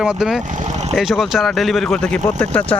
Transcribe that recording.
মাধ্যমে এই সকল চারা ডেলিভারি করতে থাকি। প্রত্যেকটা চারা।